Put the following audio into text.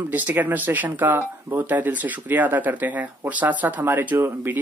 District administration का बहुत तहे दिल से शुक्रिया अदा करते हैं और साथ साथ हमारे जो बीडी।